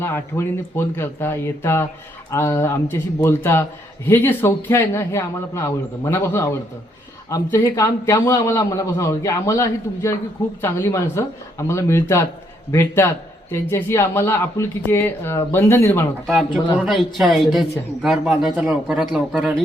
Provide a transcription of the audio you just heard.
आठवणीने फोन करता येता, आमच्याशी बोलता, हे जे सौख्य आहे ना, हे आम्हाला पण आवडतं, मनापासून आवडतं. आमचं हे काम त्यामुळं आम्हाला मनापासून आवडतं की आम्हाला ही तुमच्यासारखी खूप चांगली माणसं आम्हाला मिळतात, भेटतात, त्यांच्याशी आम्हाला आपुलकीचे बंधन निर्माण होतं. आता आमची पूर्ण इच्छा आहे इथे सदिच्छा. घर बांधायचं लवकरात लवकर आणि.